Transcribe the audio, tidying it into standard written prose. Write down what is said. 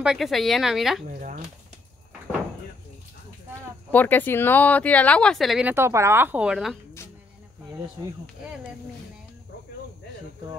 Que se llena, mira. Mira. Porque si no tira el agua, se le viene todo para abajo, ¿verdad? Y él es su hijo. Él es mi nene. Sí, todo.